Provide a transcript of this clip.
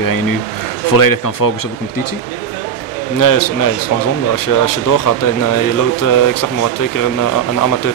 En je nu volledig kan focussen op de competitie? Nee, het is gewoon zonde. Als je doorgaat en je loopt, ik zeg maar wat, twee keer een amateur.